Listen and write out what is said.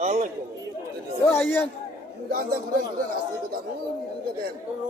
ও আইয়েন।